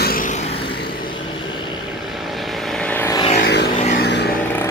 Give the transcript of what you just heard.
(no speech)